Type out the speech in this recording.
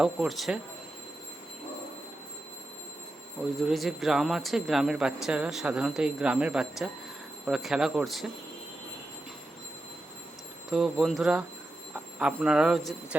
করছে। ওই দূরে যে গ্রাম আছে, গ্রামের বাচ্চারা, সাধারণত এই গ্রামের বাচ্চা, ওরা খেলা করছে। তো বন্ধুরা, আপনারাও।